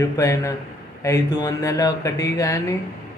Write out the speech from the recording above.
పైన 501 కానీ.